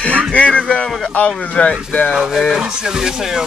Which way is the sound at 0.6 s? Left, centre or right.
Left.